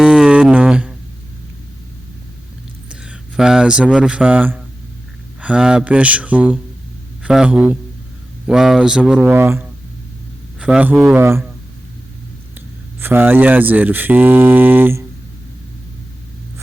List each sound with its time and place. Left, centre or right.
0.0 s music: centre
2.9 s speech: centre
13.0 s speech: centre